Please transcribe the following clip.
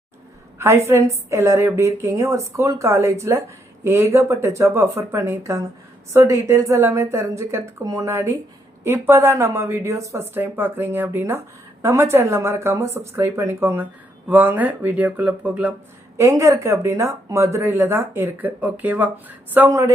Hi friends, எல்லோரும் எப்படி இருக்கீங்க? ஒரு ஸ்கூல் காலேஜில் ஏகப்பட்ட ஜாப் ஆஃபர் பண்ணியிருக்காங்க. ஸோ டீட்டெயில்ஸ் எல்லாமே தெரிஞ்சுக்கிறதுக்கு முன்னாடி இப்போ தான் நம்ம videos first time பார்க்குறீங்க அப்படின்னா நம்ம சேனலை மறக்காமல் சப்ஸ்கிரைப் பண்ணிக்கோங்க. வாங்க வீடியோக்குள்ளே போகலாம். எங்கே இருக்குது அப்படின்னா மதுரையில் தான் இருக்குது. ஓகேவா? ஸோ உங்களுடைய